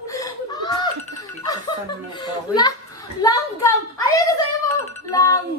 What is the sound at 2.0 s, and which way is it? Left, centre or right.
Children playing, centre.